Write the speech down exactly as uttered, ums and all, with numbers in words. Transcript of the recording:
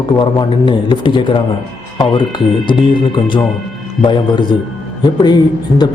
ஓரமாக நின்று லிஃப்ட் கேட்குறாங்க. அவருக்கு திடீர்னு கொஞ்சம் பயம் வருது. எப்படி இந்த